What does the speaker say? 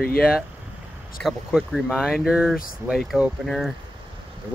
Yet. Just a couple quick reminders. Lake opener. The